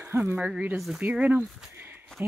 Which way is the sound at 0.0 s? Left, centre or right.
Right.